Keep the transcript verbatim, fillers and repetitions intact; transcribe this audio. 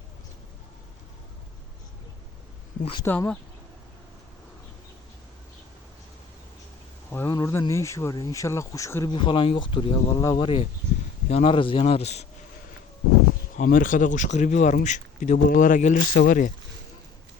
Uçtu ama. Hayvan orada ne işi var ya? İnşallah kuş gribi falan yoktur ya. Vallahi var ya, yanarız yanarız. Amerika'da kuş gribi varmış. Bir de buralara gelirse var ya.